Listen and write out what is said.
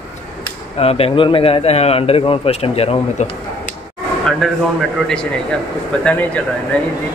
बेंगलोर में गया था, यहाँ underground first time जा रहा हूँ मैं तो। Underground metro station है क्या, कुछ पता नहीं चल रहा है। नई दिल्ली।